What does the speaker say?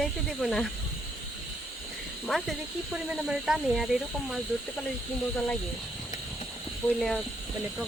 যাইতে দেবো না। মাছে যে কি পরিমাণে আমার টানে, আর এরকম মাছ ধরতে পারলে কি মজা লাগে বইলে মানে।